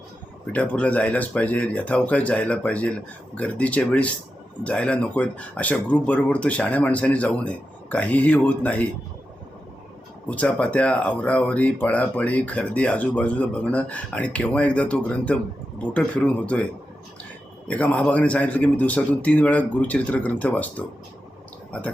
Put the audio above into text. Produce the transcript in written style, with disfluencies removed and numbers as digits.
पिठापूरला जायलाच पाहिजे, यथावकाश जायला पाहिजे, गर्दीच्या वेळीस जायला नको आहेत. अशा ग्रुपबरोबर तो शहाण्या माणसाने जाऊ नये, काहीही होत नाही. उचापात्या, आवरावरी, पळापळी, खरेदी, आजूबाजूचं बघणं आणि केव्हा एकदा तो ग्रंथ बोटं फिरून होतोय. एका महाभागाने सांगितलं की मी दिवसातून 3 वेळा गुरुचरित्र ग्रंथ वाचतो. आता.